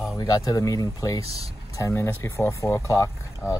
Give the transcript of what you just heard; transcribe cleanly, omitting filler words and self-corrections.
We got to the meeting place 10 minutes before 4 o'clock.